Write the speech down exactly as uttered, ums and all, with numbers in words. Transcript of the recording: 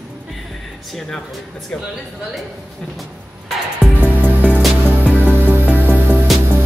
See you in Napoli. Let's go. Slowly, slowly.